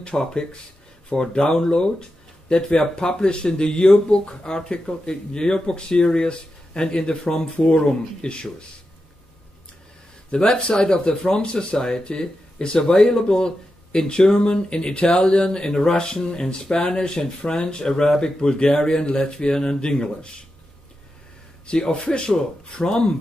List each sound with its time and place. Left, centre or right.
0.0 s speech: left
10.3 s speech: left
21.9 s speech: left